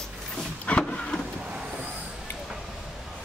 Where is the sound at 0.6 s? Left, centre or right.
Centre.